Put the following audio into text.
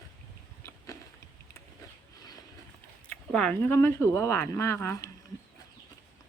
หวานนี่ก็ไม่ถือว่าหวานมากนะ